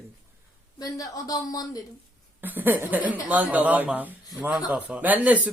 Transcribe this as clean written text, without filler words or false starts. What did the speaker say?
Ben de adam man dedim. Adam Manga bak. man. Man kafa. Ben de.